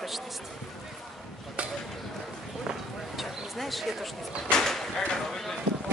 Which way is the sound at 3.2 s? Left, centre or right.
Centre.